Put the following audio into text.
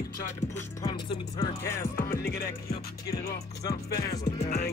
Tried to push a problem to me, turn cast. I'm a nigga that can help you get it off, 'cause I'm fast. I ain't.